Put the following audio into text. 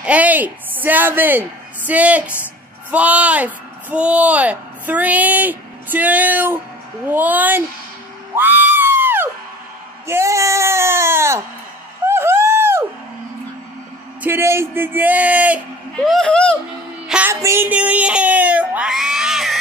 8, 7, 6, 5, 4, 3, 2, 1. Woo! Yeah! Woohoo! Today's the day! Woohoo! Happy New Year! Woo!